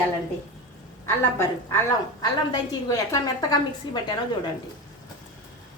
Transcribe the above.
అల్లం బరు అల్లం దంచి ఇదిగో ఎట్లా మెత్తగా మిక్సీ పెట్టానో చూడండి.